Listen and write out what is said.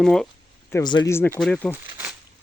Воно те в залізне корито.